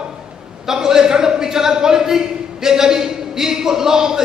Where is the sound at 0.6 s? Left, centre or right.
Centre.